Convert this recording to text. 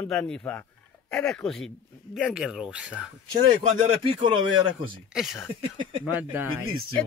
Anni fa era così, bianca e rossa. Cioè lei quando era piccolo era così. Esatto. Ma dai. Bellissimo.